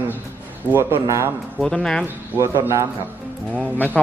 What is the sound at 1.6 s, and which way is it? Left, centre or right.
Speech, centre.